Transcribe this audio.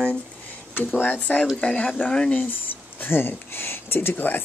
To go outside, we gotta have the harness. To go outside.